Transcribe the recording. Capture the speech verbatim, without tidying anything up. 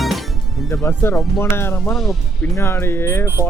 இந்த பஸ்ஸை ரொம்ப நேரமாக நாங்கள் பின்னாடியே.